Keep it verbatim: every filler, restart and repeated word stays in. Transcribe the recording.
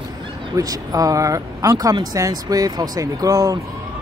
Which are Uncommon Sense with Jose Negron.